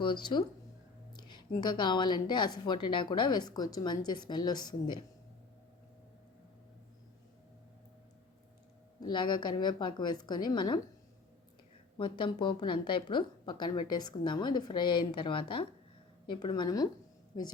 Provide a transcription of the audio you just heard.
ఇంకా కావాలంటే అసఫోటిడా కూడా వేసుకోవచ్చు, మంచి స్మెల్ వస్తుంది. ఇలాగా కరివేపాకు వేసుకొని మనం మొత్తం పోపునంతా ఇప్పుడు పక్కన పెట్టేసుకుందాము. ఇది ఫ్రై అయిన తర్వాత ఇప్పుడు మనము.